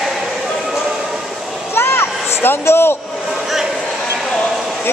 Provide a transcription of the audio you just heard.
Stand up.